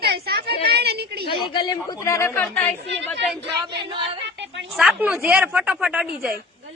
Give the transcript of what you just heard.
ગલી ગલીમાં કૂતરા રખડતા હોય, સિંહ બધાને જવાબ ય ન આવે. સાપનું ઝેર ફટોફટ અડી જાય.